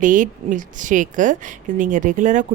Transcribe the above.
Date milk shake. இது நீங்கள் ரெகுலராக.